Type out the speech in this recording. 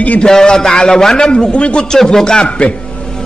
Iki Allah Ta'ala wa nablukum iku coba kabeh.